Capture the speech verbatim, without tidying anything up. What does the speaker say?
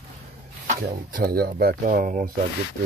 Okay, I'm gonna turn y'all back on once I get through.